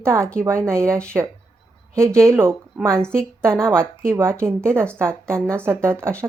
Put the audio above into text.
चिंता किंवा नैराश्य. हे जे लोक मानसिक तणावात किंवा चिंतेत असतात त्यांना सतत अशक्त.